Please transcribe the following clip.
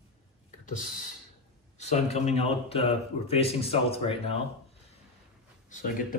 Got the sun coming out. We're facing south right now. So I get the